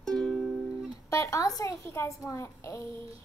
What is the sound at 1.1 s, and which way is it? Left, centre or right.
Speech, left.